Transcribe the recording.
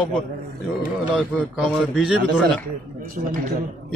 BJP ಧೋರಣೆ.